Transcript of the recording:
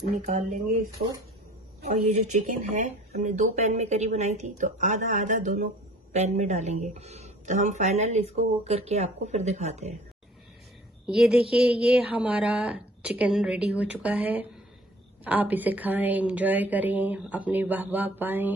निकाल लेंगे इसको। और ये जो चिकन है, हमने दो पैन में करी बनाई थी, तो आधा आधा दोनों पैन में डालेंगे। तो हम फाइनल इसको वो करके आपको फिर दिखाते हैं। ये देखिए, ये हमारा चिकन रेडी हो चुका है। आप इसे खाएं, एंजॉय करें, अपनी वाह वाह पाएं।